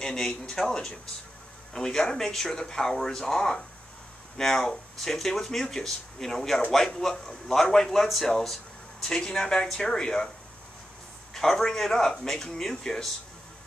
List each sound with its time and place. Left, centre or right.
0.0 s speech: centre
11.3 s speech: centre